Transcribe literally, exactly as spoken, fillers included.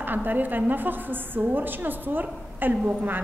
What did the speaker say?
عن طريق النفخ في الصور. شنو الصور؟ البوق معناها.